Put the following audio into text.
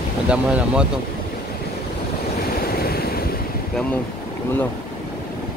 Andamos en la moto. Vámonos.